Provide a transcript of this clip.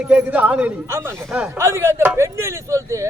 கேக்குது ஆண் எலி. ஆமாங்க. அதுக்கு அந்த பெண் எலி சொல்லுது.